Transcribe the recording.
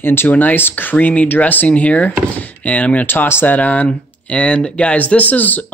Into a nice creamy dressing here, and I'm going to toss that on. And guys, this is